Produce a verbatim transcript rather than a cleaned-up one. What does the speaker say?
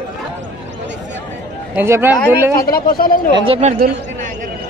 ఏం చెప్పినారు దూళ్ళు? ఎంత చెప్పినారు దూళ్ళు?